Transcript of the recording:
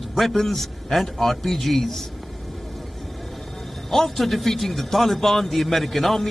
Weapons and RPGs. After defeating the Taliban, the American army